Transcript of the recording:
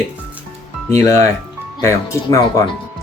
นี่เลย แต่คลิกเมาก่อน